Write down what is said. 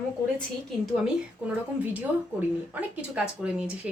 করেছি, কিন্তু আমি কোনো রকম ভিডিও করিনি, অনেক কিছু কাজ করে নিয়েছি। সেই।